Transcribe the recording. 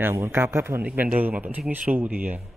Muốn cao cấp hơn Xpander mà vẫn thích Mitsu thì.